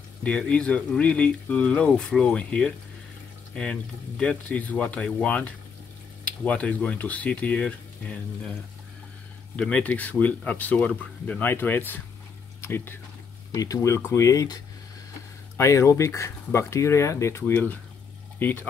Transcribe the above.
There is a really low flow in here, and that is what I want. Water is going to sit here, and the matrix will absorb the nitrates. It will create aerobic bacteria that will eat